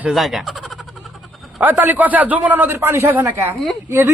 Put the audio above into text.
জায়গা। ওই তাহলে কথা, যমুনা নদীর পানি শেষ হয় না কে?